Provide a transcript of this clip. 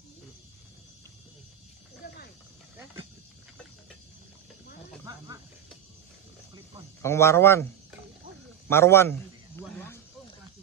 Kang Marwan. Marwan.